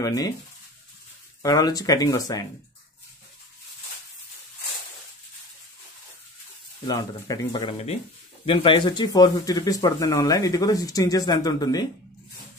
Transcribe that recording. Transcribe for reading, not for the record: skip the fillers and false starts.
ఇవన్నీ పగడాలు వచ్చి కటింగ్ వస్తాయండి. ఇలా ఉంటుంది కటింగ్ పగడం ఇది. దీని ప్రైస్ వచ్చి 450 రూపీస్ పడుతుంది ఆన్లైన్. ఇది కూడా 60 ఇంచెస్ లెంత్ ఉంటుంది.